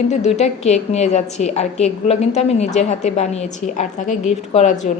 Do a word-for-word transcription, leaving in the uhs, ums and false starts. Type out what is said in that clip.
কিন্তু দুইটা কেক নিয়ে যাচ্ছি, আর কেকগুলো কিন্তু আমি নিজের হাতে বানিয়েছি আর তাকে গিফট করার জন্য।